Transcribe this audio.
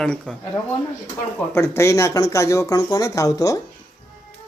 કણકો. રવો નથી, કણકો. પણ તઈના કણકા જેવો કણકો નથી આવતો.